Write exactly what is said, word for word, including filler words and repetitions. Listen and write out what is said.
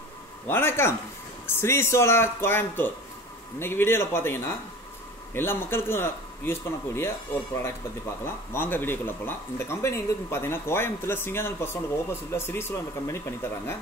வணக்கம், ஸ்ரீ சோலார் கோயம்புத்தூர். இன்னைக்கு வீடியோவில் பார்த்தீங்கன்னா எல்லா மக்களுக்கும் யூஸ் பண்ணக்கூடிய ஒரு ப்ராடக்ட் பற்றி பார்க்கலாம். வாங்க வீடியோக்குள்ளே போகலாம். இந்த கம்பெனி எங்கே இருக்குன்னு பார்த்தீங்கன்னா கோயம்புத்தூர்ல சிங்காநல்லூர் பஸ் ஸ்டாண்டுக்கு ஆப்போசிட்டில் ஸ்ரீ சோலார் கம்பெனி பண்ணி தராங்க.